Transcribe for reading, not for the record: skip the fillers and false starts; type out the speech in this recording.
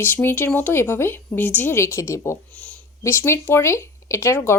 20 মিনিটের মতো এভাবে ভিজিয়ে রেখে দেব। 20 মিনিট পরে এটার গরম।